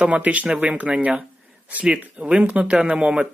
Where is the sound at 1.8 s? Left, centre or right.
Centre.